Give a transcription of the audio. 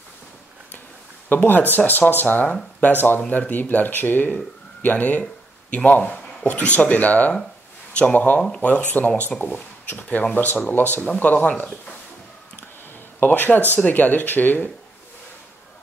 Və bu hədisə əsasən bəzi alimlər deyiblər ki, yəni imam otursa belə cəmaat ayaq üstə namazını qılır. Çünki Peyğəmbər sallallahu əleyhi və səlləm qadağan elədi. Və başqa hədisdə də gəlir ki,